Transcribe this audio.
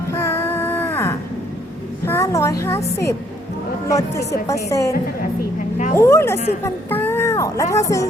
550 ลด 70% ก็จะเหลือ4,900 อู้เหลือ 4,900 แล้วถ้าซื้อ